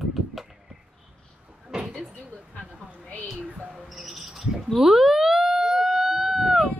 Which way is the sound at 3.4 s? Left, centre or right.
Right.